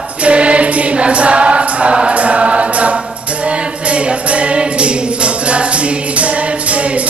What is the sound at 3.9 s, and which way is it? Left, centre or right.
Music, right.